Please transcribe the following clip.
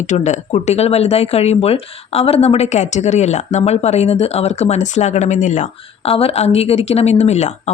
കുട്ടികൾ വലുതായി കഴിയുമ്പോൾ അവർ നമ്മുടെ കാറ്റഗറിയല്ല. നമ്മൾ പറയുന്നത് അവർക്ക് മനസ്സിലാകണമെന്നില്ല, അവർ അംഗീകരിക്കണമെന്നുമില്ല.